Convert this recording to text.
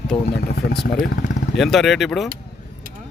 ఉందంట ఫ్రెండ్స్. మరి ఎంత రేట్ ఇప్పుడు?